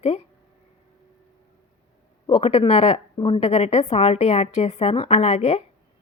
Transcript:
1.5 గుంట గరిటె salt add చేస్తాను. అలాగే.